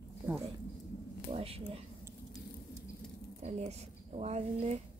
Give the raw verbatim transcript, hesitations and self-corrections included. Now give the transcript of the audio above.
Tutaj właśnie ten jest ładny.